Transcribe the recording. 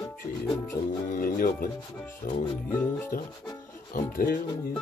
Cheer someone in your place, so you don't stop. I'm telling you.